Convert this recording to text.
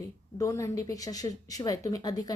2 अंडीपेक्षा शिवाय तुम्ही अधिक.